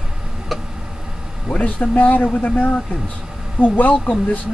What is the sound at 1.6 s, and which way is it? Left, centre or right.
Speech, left.